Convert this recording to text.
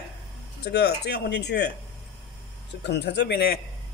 这个这样放进去，这孔在这边呢。